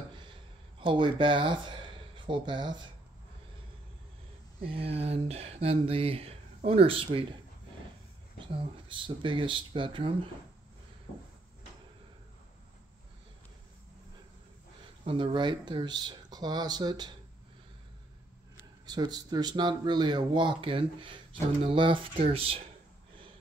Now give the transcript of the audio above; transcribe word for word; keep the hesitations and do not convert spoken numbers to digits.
Hallway bath, full bath. And then the owner's suite. So this is the biggest bedroom. On the right, there's a closet. So it's there's not really a walk-in. So on the left, there's